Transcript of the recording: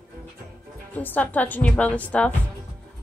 Please stop touching your brother's stuff.